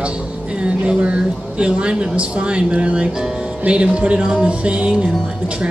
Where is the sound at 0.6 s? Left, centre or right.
Right.